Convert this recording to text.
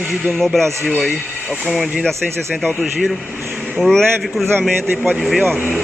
Vendido no Brasil aí, ó, o comandinho da 160 Autogiro. Um leve cruzamento aí, pode ver, ó.